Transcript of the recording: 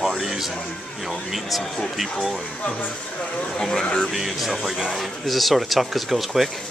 Parties and, you know, meeting some cool people and home run derby and stuff like that. Is this sort of tough because it goes quick?